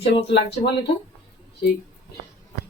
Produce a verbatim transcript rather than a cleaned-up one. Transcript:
মতো লাগছে বল এটা সেই।